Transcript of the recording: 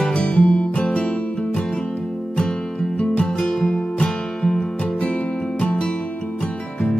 (no speech)